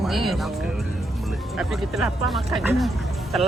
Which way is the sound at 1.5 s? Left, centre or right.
Centre.